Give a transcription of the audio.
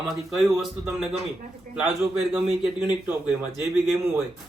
આમાંથી કયું વસ્તુ તમને ગમી? પ્લાઝો પેર ગમી કે ટ્યુનિક ટોપ ગમ્યા? જે બી ગમ્યું હોય.